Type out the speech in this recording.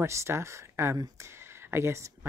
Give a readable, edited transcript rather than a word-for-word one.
Much stuff. I guess.